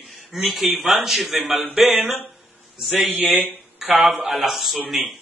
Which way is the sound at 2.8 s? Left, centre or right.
Centre.